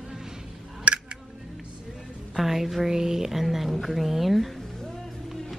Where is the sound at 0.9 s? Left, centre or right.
Right.